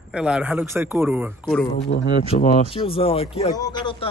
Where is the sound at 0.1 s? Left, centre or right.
Centre.